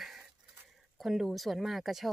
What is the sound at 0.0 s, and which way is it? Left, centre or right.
Dishes, centre.